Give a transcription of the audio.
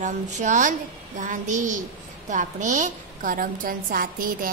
કરમચંદ ગાંધી. તો આપણે કરમચંદ સાથે.